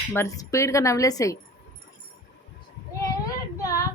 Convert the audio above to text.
మరి స్పీడ్గా నమిలేసేయి.